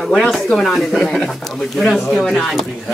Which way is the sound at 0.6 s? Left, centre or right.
Centre.